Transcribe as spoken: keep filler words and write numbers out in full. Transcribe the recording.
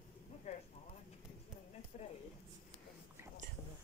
Neka još malo, ne, ne prelije.